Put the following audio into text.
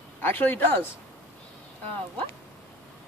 Actually, it does. What?